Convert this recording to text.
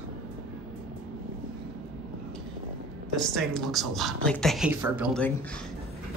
This thing looks a lot like the Hafer building.